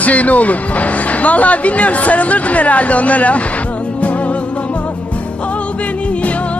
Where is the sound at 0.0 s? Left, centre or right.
Left.